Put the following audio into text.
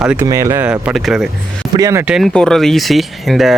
அதுக்கு மேலே படுக்கிறது. இப்படியான டென்ட் போடுறது ஈஸி. இந்த